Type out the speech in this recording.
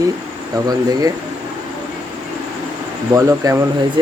তখন থেকে। বলো কেমন হয়েছে।